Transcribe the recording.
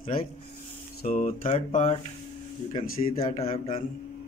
Right, so third part, you can see that I have done.